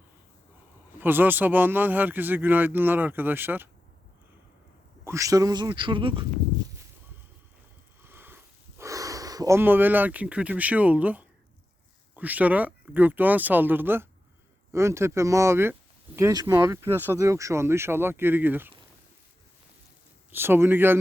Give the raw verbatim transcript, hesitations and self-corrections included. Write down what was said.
Pazar sabahından herkese günaydınlar arkadaşlar. Kuşlarımızı uçurduk. Ama ve lakin kötü bir şey oldu. Kuşlara Gökdoğan saldırdı. Ön tepe mavi, genç mavi piyasada yok şu anda. İnşallah geri gelir. Sabuni gelmiş.